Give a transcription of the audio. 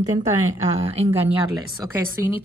Intenta engañarles, okay? So you need